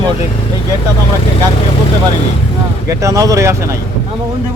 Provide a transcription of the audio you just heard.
এই গেটটা তো আমরা গাড়ি থেকে বুঝতে পারিনি, গেটটা নজরে আসে নাই।